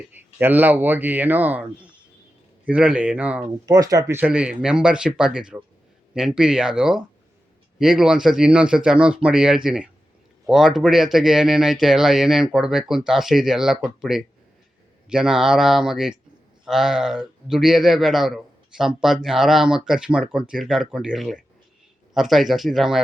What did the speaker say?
ಎಲ್ಲ ಹೋಗಿ ಏನೋ ಇದರಲ್ಲಿ ಏನೋ ಪೋಸ್ಟ್ ಆಫೀಸಲ್ಲಿ ಮೆಂಬರ್ಶಿಪ್ ಆಗಿದ್ದರು, ನೆನಪಿದೆಯಾ ಅದು? ಈಗಲೂ ಒಂದು ಸತಿ ಇನ್ನೊಂದು ಸತಿ ಅನೌನ್ಸ್ ಮಾಡಿ ಹೇಳ್ತೀನಿ, ಕೊಟ್ಬಿಡಿ ಅತ್ತಗೆ. ಏನೇನೈತೆ ಎಲ್ಲ, ಏನೇನು ಕೊಡಬೇಕು ಅಂತ ಆಸೆ ಇದೆ ಎಲ್ಲ ಕೊಟ್ಬಿಡಿ. ಜನ ಆರಾಮಾಗಿ ದುಡಿಯೋದೇ ಬೇಡ, ಅವರು ಸಂಪಾದನೆ ಆರಾಮಾಗಿ ಖರ್ಚು ಮಾಡ್ಕೊಂಡು ತಿರ್ಗಾಡ್ಕೊಂಡು ಇರಲಿ. ಅರ್ಥ ಆಯ್ತಾ ಸಿದ್ದರಾಮಯ್ಯ?